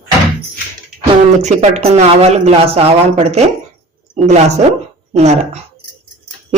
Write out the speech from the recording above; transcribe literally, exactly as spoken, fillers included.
మనం మిక్సీ పట్టుకున్న ఆవాలు గ్లాసు ఆవాలు పడితే గ్లాసు నర.